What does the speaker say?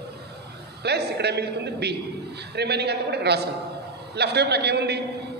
Plus ఇక్కడ ఏం మిగులుతుంది? బి. రిమైనింగ్ అంతా కూడా ఇక్కడ రాసాను. లెఫ్ట్ వైపు నాకేముంది?